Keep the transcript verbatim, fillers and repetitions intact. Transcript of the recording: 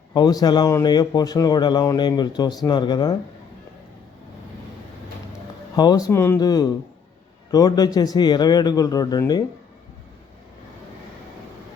House ఎలా ఉన్నాయో, పోర్షన్లు కూడా ఎలా ఉన్నాయో మీరు చూస్తున్నారు కదా. హౌస్ ముందు రోడ్డు వచ్చేసి ఇరవై అడుగుల రోడ్డు అండి.